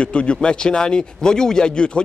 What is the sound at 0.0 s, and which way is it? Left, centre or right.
Speech, left.